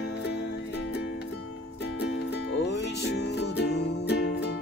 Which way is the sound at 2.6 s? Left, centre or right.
Left.